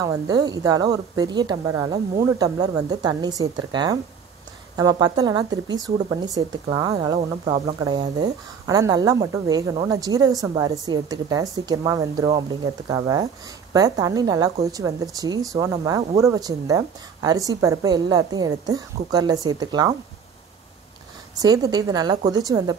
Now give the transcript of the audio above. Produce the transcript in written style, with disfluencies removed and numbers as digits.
நான் வந்து இதால் ஒரு பெரிய டம்ளரால் 3 டம்ளர் வந்து தண்ணி சேர்த்துருக்கேன். நம்ம பத்தலைன்னா திருப்பி சூடு பண்ணி சேர்த்துக்கலாம், அதனால் ஒன்றும் ப்ராப்ளம் கிடையாது. ஆனால் நல்லா மட்டும் வேகணும். நான் ஜீரக சம்பா அரிசி எடுத்துக்கிட்டேன், சீக்கிரமாக வெந்துடும் அப்படிங்கிறதுக்காக. இப்போ தண்ணி நல்லா கொதிச்சு வந்துருச்சு. ஸோ நம்ம ஊற வச்சிருந்த அரிசி பருப்பு எல்லாத்தையும் எடுத்து குக்கரில் சேர்த்துக்கலாம். சேர்த்துட்டு இது நல்லா கொதிச்சு வந்த